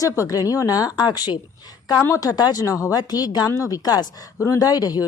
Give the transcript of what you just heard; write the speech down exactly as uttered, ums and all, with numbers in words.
અગ્રણીઓના આક્ષેપ. કામો થતા જ ન હોવાથી ગામનો વિકાસ રૂંધાઈ રહ્યો.